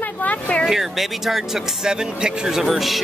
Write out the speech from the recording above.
My BlackBerry. Here, Baby Tard took 7 pictures of her.